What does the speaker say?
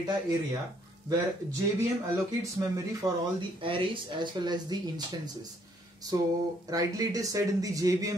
Area, where JVM allocates memory for all the arrays as well as the instances. So rightly it is said in the JVM